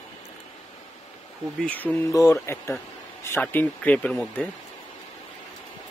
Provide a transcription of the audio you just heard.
খুবই সুন্দর একটা শার্টিন ক্রেপের মধ্যে।